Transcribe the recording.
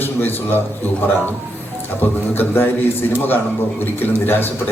വൈസുള്ള ഹ്യൂമറാണ്. അപ്പോൾ നിങ്ങൾക്ക് എന്തായാലും ഈ സിനിമ കാണുമ്പോൾ ഒരിക്കലും നിരാശപ്പെട.